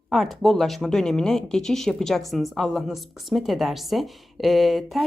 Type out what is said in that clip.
Artık bollaşma dönemine geçiş yapacaksınız. Allah nasip kısmet ederse.